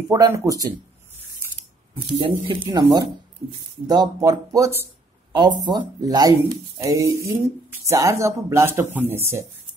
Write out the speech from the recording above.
Important question. Then 50 number, the purpose of lime in charge of blast furnace.